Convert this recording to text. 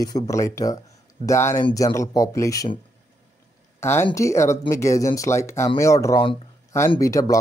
Defibrillator than in general population. Anti-arrhythmic agents like amiodarone and beta blockers.